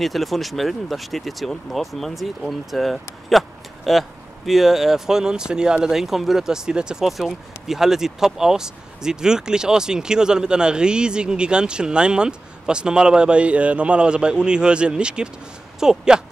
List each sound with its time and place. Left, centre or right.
0.0 s speech: centre
7.1 s speech: centre